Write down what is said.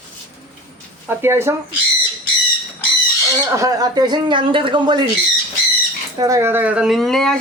അത്യാവശ്യം ഞണ്ടെടുക്കും പോലെ ഇരിക്കും. എടാ എടാ എടാ, നിന്നെ ഞാൻ.